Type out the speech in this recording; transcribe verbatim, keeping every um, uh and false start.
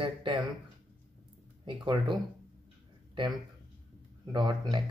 Temp equal to temp dot next.